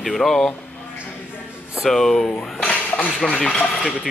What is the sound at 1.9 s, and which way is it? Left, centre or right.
Speech, centre.